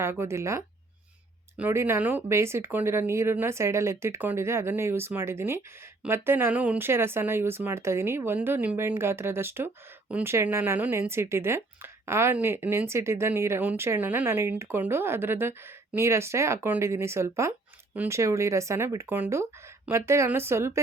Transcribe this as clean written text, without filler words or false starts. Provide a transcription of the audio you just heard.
ಆಗೋದಿಲ್ಲ. ನೋಡಿ, ನಾನು ಬೇಯಿಸಿಟ್ಕೊಂಡಿರೋ ನೀರನ್ನು ಸೈಡಲ್ಲಿ ಎತ್ತಿಟ್ಕೊಂಡಿದ್ದೆ, ಅದನ್ನೇ ಯೂಸ್ ಮಾಡಿದ್ದೀನಿ. ಮತ್ತು ನಾನು ಹುಣಸೆ ರಸನ ಯೂಸ್ ಮಾಡ್ತಾಯಿದ್ದೀನಿ. ಒಂದು ನಿಂಬೆಹಣ್ಣು ಗಾತ್ರದಷ್ಟು ಹುಣಸೆಹಣ್ಣ ನಾನು ನೆನೆಸಿಟ್ಟಿದ್ದೆ. ಆ ನೆನೆಸಿಟ್ಟಿದ್ದ ನೀರು ಹುಣಸೆಹಣ್ಣನ್ನು ನಾನು ಹಿಂಡ್ಕೊಂಡು ಅದರದ್ದು ನೀರಷ್ಟೇ ಹಾಕ್ಕೊಂಡಿದ್ದೀನಿ. ಸ್ವಲ್ಪ ಹುಣಸೆ ಹುಳಿ ರಸನ ಬಿಟ್ಕೊಂಡು ಮತ್ತು ನಾನು ಸ್ವಲ್ಪ.